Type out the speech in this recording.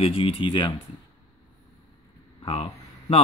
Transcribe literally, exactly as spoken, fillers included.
个 G T 这样子。好。那。